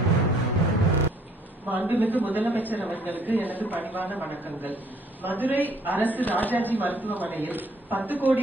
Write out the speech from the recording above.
மாண்புமிகு முதலமைச்சர் அவர்களுக்கு எனது பணிவான வணக்கங்கள். மதுரை அரசு ராஜாஜி மருத்துவமனையில் 10 கோடி.